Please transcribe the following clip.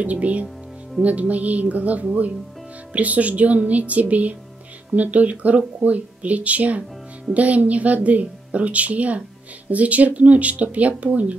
Судьбе над моей головою, присужденной тебе, но только рукой плеча дай мне воды, ручья, зачерпнуть, чтоб я понял.